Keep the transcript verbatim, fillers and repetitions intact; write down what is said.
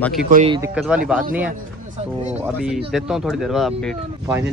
बाकी कोई दिक्कत वाली बात नहीं है। तो अभी देता हूँ थोड़ी देर बाद अपडेट। फाइनली।